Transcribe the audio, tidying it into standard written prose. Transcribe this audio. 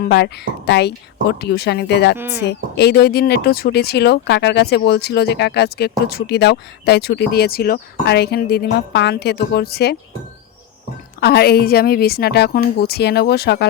সোমবার, তাই ও টিউশনিতে যাচ্ছে। এই 2 দিন একটু ছুটি ছিল, কাকার কাছে বলছিল যে কাকা আজকে একটু ছুটি দাও, তাই ছুটি দিয়েছিল। আর এখানে দিদিমা পান থেতো করছে। আর এই যে আমি বিছনাটা এখন গুছিয়ে নেবো সকাল।